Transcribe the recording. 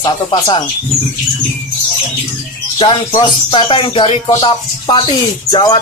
Satu pasang. Dan Bos Pepeng dari Kota Pati, Jawa.